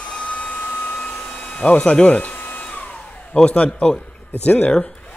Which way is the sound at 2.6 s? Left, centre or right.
Left.